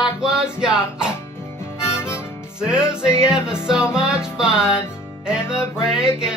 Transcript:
Was young. Susie and the so much fun in the break.